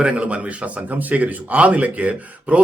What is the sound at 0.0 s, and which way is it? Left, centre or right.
A man's voice, right.